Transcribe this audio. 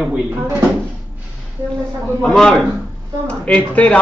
Willy. A ver, ¿de dónde saco yo? Vamos a ver. Toma. Este era